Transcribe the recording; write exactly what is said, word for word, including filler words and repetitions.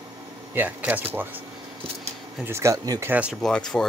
Yeah, caster blocks. I just got new caster blocks for